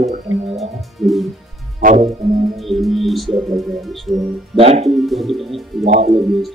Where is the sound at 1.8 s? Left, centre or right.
Right.